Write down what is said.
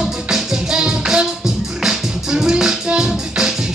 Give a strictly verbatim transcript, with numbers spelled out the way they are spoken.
We get your hands up. We reach down, we get.